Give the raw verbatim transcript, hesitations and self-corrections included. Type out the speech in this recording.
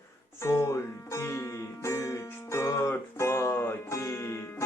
Sol, iki, üç, dört, fa, iki,